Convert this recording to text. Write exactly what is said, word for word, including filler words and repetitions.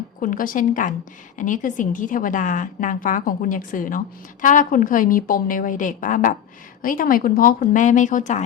คุณก็เช่นกัน อันนี้คือสิ่งที่เทวดานางฟ้าของคุณอยากสื่อเนาะ ถ้าคุณเคยมีปมในวัยเด็กว่าแบบ เฮ้ยทำไมคุณพ่อคุณแม่ไม่เข้าใจ